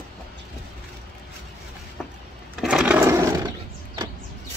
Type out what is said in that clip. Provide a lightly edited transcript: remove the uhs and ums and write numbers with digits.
(no speech)